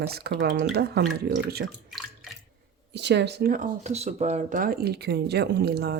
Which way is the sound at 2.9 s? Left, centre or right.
Right.